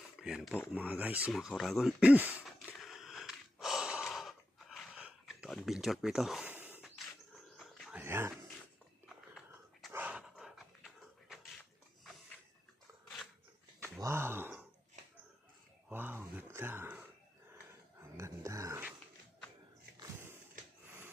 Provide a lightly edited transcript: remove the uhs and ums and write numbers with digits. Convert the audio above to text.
Ayan po mga guys, mga kauragon. Ito, adventure po ito. Ayan. Wow. Wow, ganda. Ang ganda.